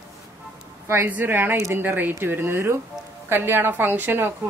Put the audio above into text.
50 ആണ് ഇതിന്റെ റേറ്റ് വരുന്നത്. ഒരു കല്യാണ ഫംഗ്ഷനൊക്കെ.